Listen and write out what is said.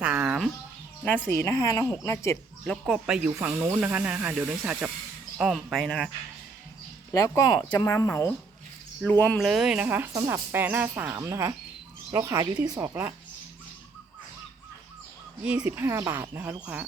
3หน้า4หน้า5หน้า6หน้า7แล้วก็ไปอยู่ฝั่งนู้นนะคะเดี๋ยวนิชาจะอ้อมไปนะคะ แล้วก็จะมาเหมา รวมเลยนะคะสำหรับแปรหน้า3นะคะ เราขายอยู่ที่ศอกละ25 บาทนะคะ ลูกค้า